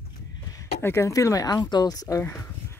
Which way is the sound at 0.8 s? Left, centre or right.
Left.